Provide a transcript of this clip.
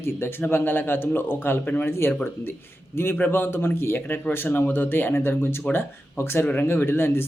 దక్షిణ బంగాళాఖాతంలో ఒక అల్పపీడనం అనేది ఏర్పడుతుంది. దీని ప్రభావంతో మనకి ఎక్కడెక్కడ వర్షాలు నమోదవుతాయి అనే దాని గురించి కూడా ఒకసారి వివరంగా వీడియోలో అందిస్తాను.